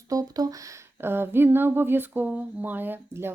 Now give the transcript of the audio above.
Тобто він не обов'язково має для